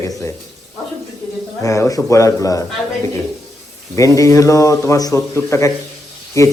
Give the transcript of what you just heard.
গেছে। হ্যাঁ, ওইসব বড়াগুলা। ভেন্ডি হলো তোমার 70 টাকা কেজি।